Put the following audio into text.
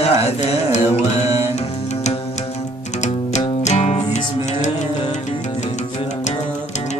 Iɛdawen. Yezmer ad t-id-tfaqeḍ